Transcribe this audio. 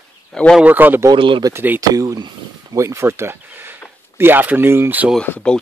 I want to work on the boat a little bit today too, and waiting for it to the afternoon so the boat.